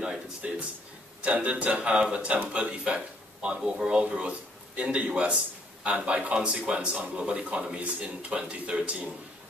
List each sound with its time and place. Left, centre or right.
0.4 s speech: right
4.0 s speech: right